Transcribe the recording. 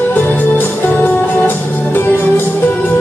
(no speech)